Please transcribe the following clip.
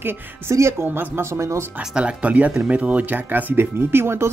Que sería como más o menos hasta la actualidad el método ya casi definitivo. Entonces